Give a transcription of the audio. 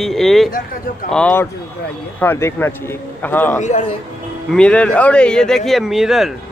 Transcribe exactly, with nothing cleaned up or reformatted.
ए और हाँ देखना चाहिए। हाँ मिरर, अरे ये देखिए मिरर।